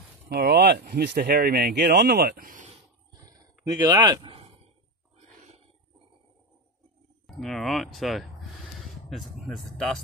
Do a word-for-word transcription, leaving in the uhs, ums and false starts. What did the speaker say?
All right, Mister Hairy Man, get onto it. Look at that. All right, so there's, there's the dust.